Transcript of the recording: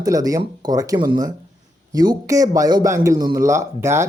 ത്തിലധികം കുറയ്ക്കുമെന്ന് UK ബയോബാങ്കിൽ നിന്നുള്ള